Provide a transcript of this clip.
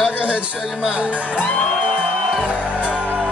Go ahead, show your mind.